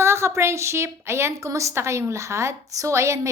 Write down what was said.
Mga ka-friendship, ayan, kumusta kayong lahat? So ayan, may